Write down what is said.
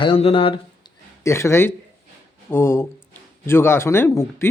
যন্ত্রণার এক্সারসাইজ ও যোগাসনের মুক্তি।